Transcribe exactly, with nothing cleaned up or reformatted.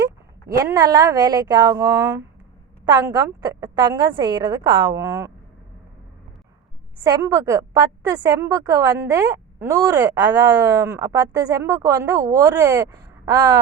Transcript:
என்னெல்லாம் வேலைக்கு ஆகும்? தங்கம் தங்கம் செய்கிறதுக்கு ஆகும். செம்புக்கு பத்து செம்புக்கு வந்து நூறு, அதாவது பத்து செம்புக்கு வந்து ஒரு.